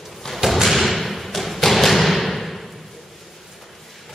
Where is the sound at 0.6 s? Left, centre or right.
Centre.